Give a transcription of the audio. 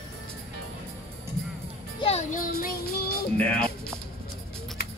Now.